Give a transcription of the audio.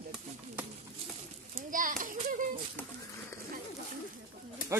Enggak.